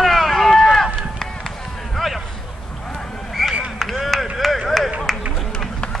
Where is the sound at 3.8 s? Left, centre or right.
Centre.